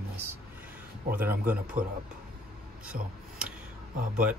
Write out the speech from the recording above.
This, or that I'm going to put up. So, but